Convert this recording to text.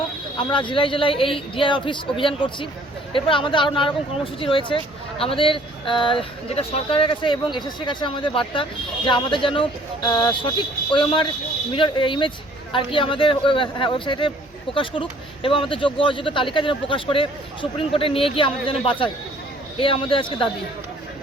আমরা জেলায় জেলায় এই ডিআই অফিস অভিযান করছি। এরপর আমাদের আরও নানা রকম কর্মসূচি রয়েছে। আমাদের যেটা সরকারের কাছে এবং এসএসসির কাছে আমাদের বার্তা যে আমাদের যেন সঠিক OMR mirror image আর কি আমাদের ওয়েবসাইটে প্রকাশ করুক এবং আমাদের যোগ্য অযোগ্য তালিকা যেন প্রকাশ করে সুপ্রিম কোর্টে নিয়ে গিয়ে আমাদের যেন বাঁচায়, এই আমাদের আজকে দাবি।